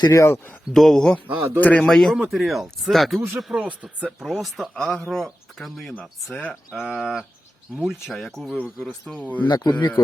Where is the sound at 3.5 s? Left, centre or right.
Right.